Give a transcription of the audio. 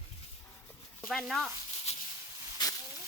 ບ້ານນອກ.